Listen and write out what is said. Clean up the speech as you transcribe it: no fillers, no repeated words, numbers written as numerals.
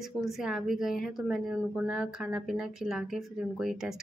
School से आ भी गए हैं तो मैंने उनको ना खाना पीना खिला के फिर उनको ये टेस्ट।